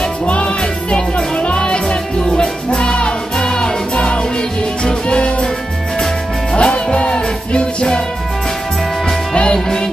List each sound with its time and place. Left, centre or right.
0.3 s music: left
3.9 s music: left
6.5 s music: left
9.3 s music: left